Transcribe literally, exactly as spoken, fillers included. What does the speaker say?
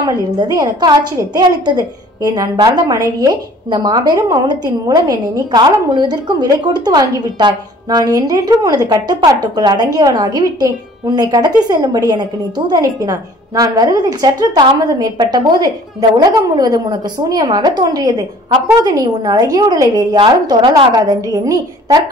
இருந்தது எனக்கு ஆச்சரியத்தை அளித்தது. என் அன்பார்ந்த மனைவியே, இந்த மாபெரும் மௌனத்தின் மூலம் என்னை நீ காலம் முழுவதற்கும் விலை கொடுத்து வாங்கிவிட்டாய். நான் என்றென்றும் உனது கட்டுப்பாட்டுக்குள் அடங்கியவனாகி விட்டேன். உன்னை கடத்தி செல்லும்படி எனக்கு நீ தூதனுப்பினாய். நான் வருவதில் சற்று தாமதம் ஏற்பட்ட போது இந்த உலகம் முழுவதும் உனக்கு சூனியமாக தோன்றியது. அப்போது நீ உன் அழகிய உடலை வேறு யாரும் தொடலாகாதென்று எண்ணி தற்காலிகமாக